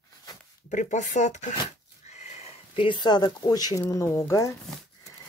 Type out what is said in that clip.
При посадках. Пересадок очень много.